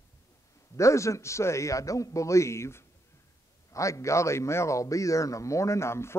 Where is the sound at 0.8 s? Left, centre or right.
Left.